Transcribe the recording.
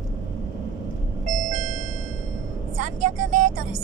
300メートル。